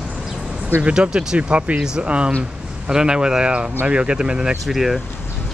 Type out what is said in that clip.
We've adopted two puppies. I don't know where they are. Maybe I'll get them in the next video.